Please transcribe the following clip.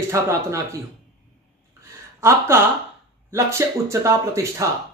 प्राप्त ना की हो। आपका लक्ष्य उच्चता प्रतिष्ठा।